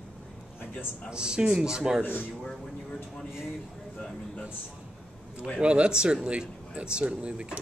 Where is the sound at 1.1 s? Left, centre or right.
Centre.